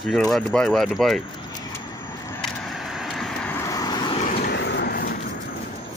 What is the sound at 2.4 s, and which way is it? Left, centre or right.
Vehicle, centre.